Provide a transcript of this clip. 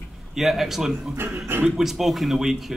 Yeah, excellent. We spoke in the week.